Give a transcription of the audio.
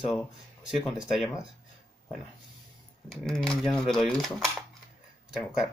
Inclusive con llamas. Bueno, ya no le doy uso. Tengo carro.